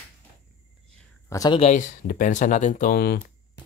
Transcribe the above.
At saka guys, depensa natin tong